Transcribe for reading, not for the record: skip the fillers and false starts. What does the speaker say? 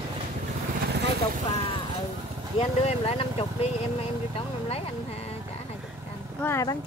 20 à, ừ. Vậy anh đưa em lại 50 đi, em vô trong em lấy anh trả 20 cho anh. Có ai bán?